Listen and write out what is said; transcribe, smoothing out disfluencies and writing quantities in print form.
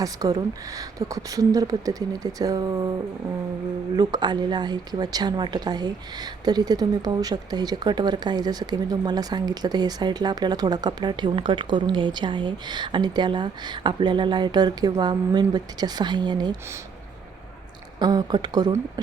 खास करून तर खूप सुंदर पद्धतीने त्याचं लुक आलेला आहे किंवा छान वाटत आहे. तर इथे तुम्ही पाहू शकता, हे जे कटवर्क आहे, जसं की मी तुम्हाला सांगितलं, तर हे साईडला आपल्याला थोडा कपडा ठेवून कट करून घ्यायचे आहे आणि त्याला आपल्याला लायटर किंवा मेणबत्तीच्या सहाय्याने कट करून.